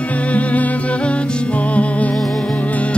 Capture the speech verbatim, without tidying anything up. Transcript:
Living small.